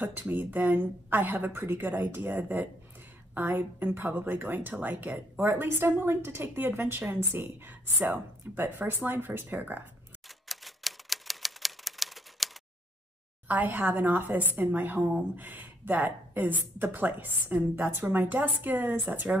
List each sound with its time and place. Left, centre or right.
0.3 s a woman's voice: right
10.2 s typewriter: centre
13.5 s a woman's voice: right